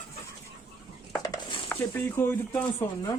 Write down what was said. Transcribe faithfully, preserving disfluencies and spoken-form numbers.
Kepeği koyduktan sonra.